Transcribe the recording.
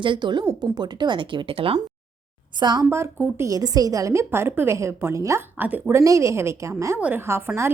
மஞ்சள் தூளும் உப்பும் போட்டுட்டு வதக்கி விட்டுக்கலாம். சாம்பார் கூட்டு எது செய்தாலுமே பருப்பு வேக வைப்போம் இல்லைங்களா, அது உடனே வேக வைக்காமல் ஒரு half an hour.